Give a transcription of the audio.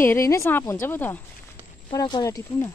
हेरे नै साँप हुन्छ पो त। पर गएर टिपौँ न।